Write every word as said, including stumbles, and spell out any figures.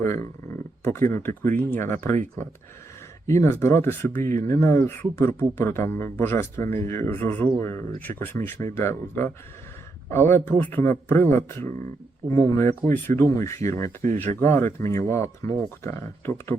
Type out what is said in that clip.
Покинути куріння, наприклад, і назбирати собі не на супер-пупер там божественний Зозо чи космічний Деус, да, але просто на прилад умовно якоїсь відомої фірми, той же Garrett, Minelab, Nokta. Тобто.